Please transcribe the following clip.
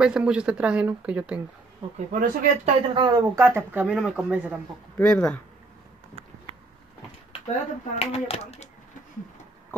Convence mucho este traje, ¿no? Que yo tengo. Ok, por eso que yo estoy tratando de buscarte, porque a mí no me convence tampoco. ¿Verdad? Espérate, porque ahora no me panty.